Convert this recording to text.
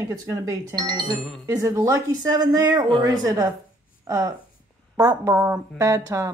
It's going to be, Timmy? Is it a lucky 7 there, or is it a bad time?